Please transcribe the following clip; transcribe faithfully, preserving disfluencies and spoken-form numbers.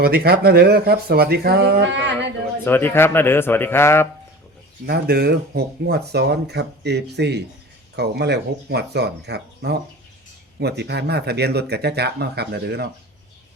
วัสดีครับน้าเดอครับ สวัสดีครับ สวัสดีครับน้าเดอสวัสดีครับ น้าเดอหกงวดซ้อนครับ FC เข้ามาแล้วหกงวดซ้อนครับเนาะ งวดที่ผ่านมาทะเบียนรถกับจ้าจ๊ะเนาะครับน้าเดอเนาะ